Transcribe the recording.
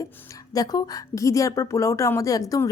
দেখো ঘি দেওয়ার পর পোলাওটা আমাদের একদম।